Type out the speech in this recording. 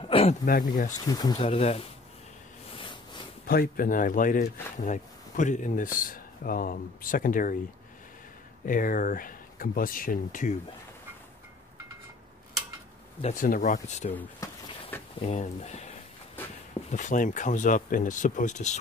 The MagneGas 2 comes out of that pipe, and I light it, and I put it in this secondary air combustion tube that's in the rocket stove, and the flame comes up, and it's supposed to